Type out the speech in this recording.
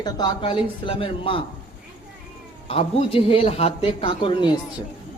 এটা তো আকা আলাইহিস সালামের মা। আবু জেহেল হাতে কাঁকর নিয়ে এসছে।